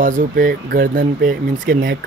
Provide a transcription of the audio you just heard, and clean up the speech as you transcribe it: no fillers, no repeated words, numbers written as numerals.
बाजू पे, गर्दन पे, मीन्स के नेक।